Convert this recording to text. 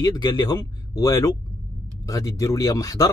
قال لهم والو، غادي ديروا لي محضر.